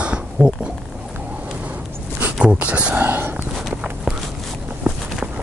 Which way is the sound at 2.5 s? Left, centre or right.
Right.